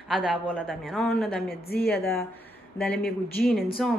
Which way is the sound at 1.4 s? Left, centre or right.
Left.